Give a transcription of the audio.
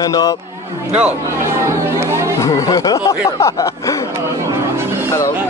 Hand up. No. Here. Hello.